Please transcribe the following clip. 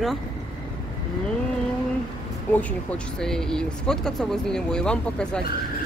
Очень хочется и сфоткаться возле него, и вам показать.